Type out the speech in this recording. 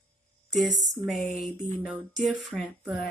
This may be no different, but